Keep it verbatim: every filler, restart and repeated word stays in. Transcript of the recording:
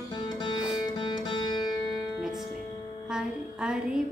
Next line. Hari Hari.